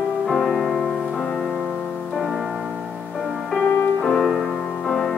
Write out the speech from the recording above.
(no speech)